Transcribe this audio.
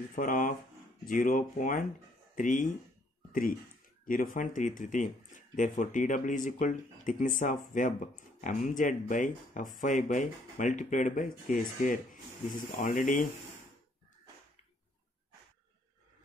For of 0.33, 0.333. Therefore, TW is equal to thickness of web mz by Fy by multiplied by k square. This is already.